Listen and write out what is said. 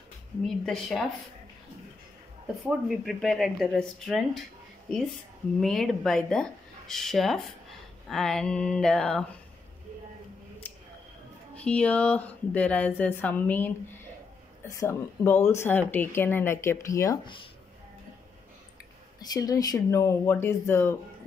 Meet the chef. The food we prepare at the restaurant is made by the chef, and here there is some bowls I have taken and I kept here. Children should know what is the